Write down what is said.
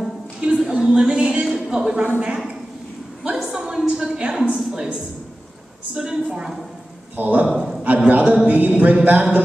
He was eliminated, but we brought him back. What if someone took Adam's place? Stood in for him? Paula, I'd rather bring back the